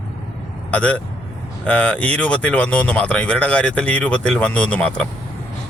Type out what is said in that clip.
അത് ഈ രൂപത്തിൽ വന്നു എന്ന് മാത്രം, ഇവരുടെ കാര്യത്തിൽ ഈ രൂപത്തിൽ വന്നു എന്ന് മാത്രം.